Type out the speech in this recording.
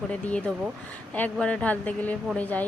করে দিয়ে দেবো। একবারে ঢালতে গেলে পড়ে যায়।